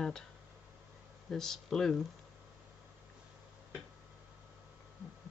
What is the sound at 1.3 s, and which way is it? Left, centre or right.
Speech, centre.